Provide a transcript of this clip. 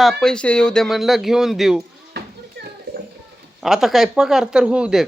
पैसे येऊ दे म्हणलं, घेऊन देऊ. आता काय पगार तर होऊ दे.